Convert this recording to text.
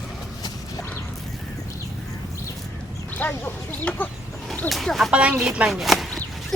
அப்பதான் கிழிப்பாங்க.